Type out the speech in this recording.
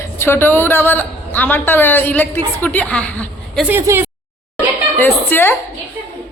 ছোট বউর আবার আমারটা ইলেকট্রিক স্কুটি এসে গেছে, এসছে।